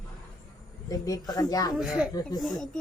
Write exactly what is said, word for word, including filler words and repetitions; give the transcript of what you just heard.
เด็กๆพากันย่านเลย.